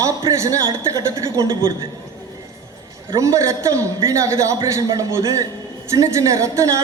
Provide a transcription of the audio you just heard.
ஆப்ரேஷனை அடுத்த கட்டத்துக்கு கொண்டு போகிறது. ரொம்ப ரத்தம் வீணாகுது ஆப்ரேஷன் பண்ணும்போது. சின்ன சின்ன ரத்த.